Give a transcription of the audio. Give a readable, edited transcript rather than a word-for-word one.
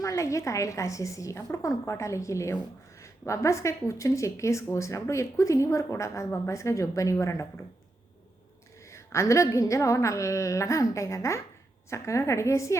మళ్ళీ అయ్యే కాయలు కాసేసి అప్పుడు కొనుక్కోవటాలు అయ్యి లేవు. బొబ్బాసికాయ కూర్చుని చెక్కేసి కోసినప్పుడు ఎక్కువ తినేవారు కూడా కాదు, బొబ్బాసికాయ జబ్బు అనేవారండి అప్పుడు. అందులో గింజలు నల్లగా ఉంటాయి కదా, చక్కగా కడిగేసి.